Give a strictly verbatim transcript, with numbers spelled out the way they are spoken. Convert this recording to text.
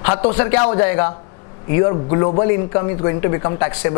हाँ तो सर क्या हो जाएगा? Your global income is going to become taxable.